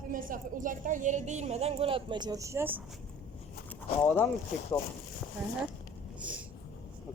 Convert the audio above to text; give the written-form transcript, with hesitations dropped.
Mesafe uzaktan yere değilmeden gol atmaya çalışacağız. Havadan mı gidecek top? Hı.